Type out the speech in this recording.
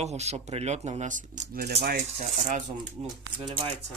Того, що прильотна у нас виливається разом, ну, виливається.